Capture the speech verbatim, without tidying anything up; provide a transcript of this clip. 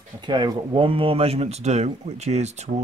Okay, we've got one more measurement to do, which is towards